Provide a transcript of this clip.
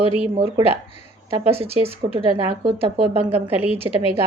ఓరి మూర్ఖుడా, తపస్సు చేసుకుంటున్న నాకు తపోభంగం కలిగించటమే.